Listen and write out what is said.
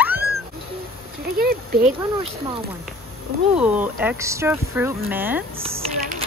Should I get a big one or a small one? Ooh, extra fruit mints.